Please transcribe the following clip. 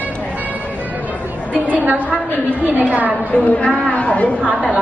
จริงๆ แล้วช่างมีวิธีในการดูหน้าของลูกค้าแต่ละ